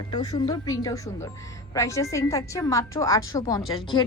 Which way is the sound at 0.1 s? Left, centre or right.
Centre.